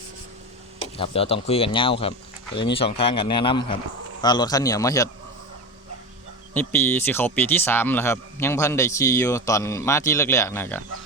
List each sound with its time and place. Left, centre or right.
0.9 s speech: centre
6.5 s speech: centre